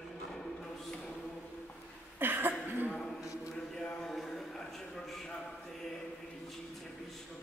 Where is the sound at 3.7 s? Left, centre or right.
Centre.